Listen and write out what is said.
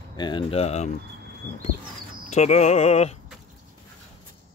And ta-da!